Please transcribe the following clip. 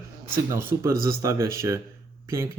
Sygnał super, zestawia się pięknie.